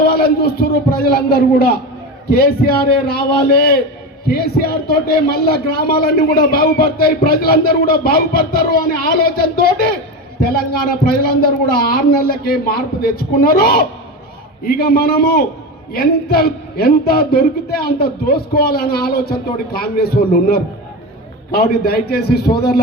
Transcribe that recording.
రావాలని చూస్తున్నారు ప్రజలందరూ కూడా. కేసీఆరే రావాలి, కేసీఆర్ తోటే మళ్ళా గ్రామాలన్నీ కూడా బాగుపడతాయి, ప్రజలందరూ కూడా బాగుపడతారు అనే ఆలోచనతోటి తెలంగాణ ప్రజలందరూ కూడా 6 నెలలకే మార్పు తెచ్చుకున్నారు. ఇక మనము ఎంత ఎంత దొరికితే అంత దోసుకోవాలనే ఆలోచనతోటి కాంగ్రెస్ వాళ్ళు ఉన్నారు. కాబట్టి దయచేసి సోదరుల.